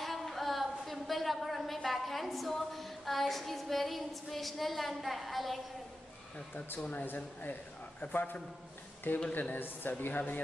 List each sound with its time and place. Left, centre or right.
0.0 s a woman's voice: centre
6.8 s a man's voice: left